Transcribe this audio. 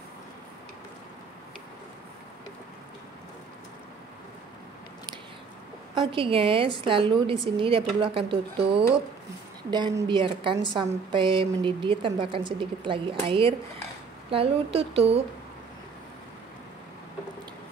Oke guys, lalu di sini Dapur Lulu akan tutup dan biarkan sampai mendidih, tambahkan sedikit lagi air, lalu tutup.